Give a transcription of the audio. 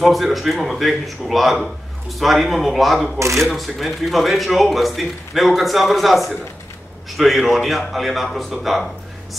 Obzira što imamo tehničku vladu, u stvari imamo vladu koja u jednom segmentu ima veće ovlasti nego kad Sabor zasjeda. Što je ironija, ali je naprosto tako.